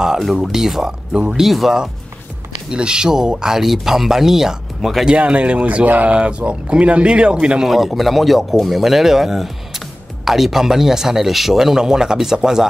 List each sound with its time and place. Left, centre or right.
0.2 s speech: centre
1.5 s speech: centre
2.7 s speech: centre
5.0 s speech: right
7.6 s speech: centre